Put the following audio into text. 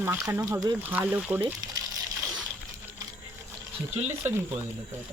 মাখানো হবে ভালো করে। 46 সেকেন্ড করে দিল তো এটা।